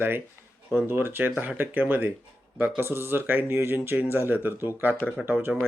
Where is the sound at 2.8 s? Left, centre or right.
Right.